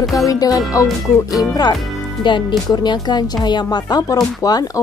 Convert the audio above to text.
Berkahwin dengan Ungku Imran dan dikurniakan cahaya mata perempuan.